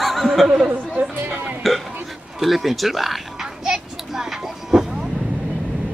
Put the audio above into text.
필리핀 출발! 언제 출발하세요?